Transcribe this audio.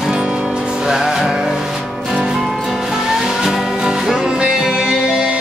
To fly.